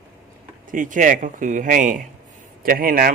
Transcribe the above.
ที่แช่ก็คือจะให้น้ำ